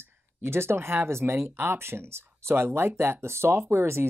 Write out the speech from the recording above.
You just don't have as many options. So I like that the software is easy.